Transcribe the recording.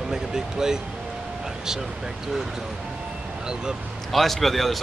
I make a big play, I can shove it back to him. So I love it. I'll ask you about the other side.